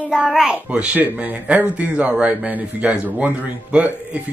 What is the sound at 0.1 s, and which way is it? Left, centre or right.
A child's voice, centre.